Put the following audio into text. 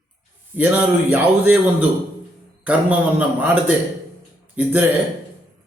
ಏನಾದ್ರು ಯಾವುದೇ ಒಂದು ಕರ್ಮವನ್ನು ಮಾಡದೆ ಇದ್ದರೆ.